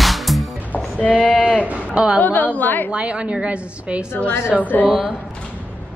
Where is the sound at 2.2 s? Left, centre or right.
Left.